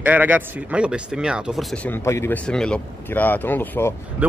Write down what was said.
Ragazzi, ma io ho bestemmiato, forse sì, un paio di bestemmie l'ho tirato, non lo so. Devo